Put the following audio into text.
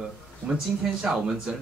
我们今天下午我们整。